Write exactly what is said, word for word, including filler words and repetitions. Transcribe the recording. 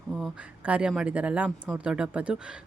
ಕಾರ್ಯ ಮಾಡಿದಾರಲ್ಲ ಅವ್ರ ದೊಡ್ಡಪ್ಪದು.